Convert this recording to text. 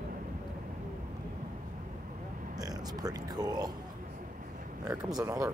Yeah, it's pretty cool. There comes another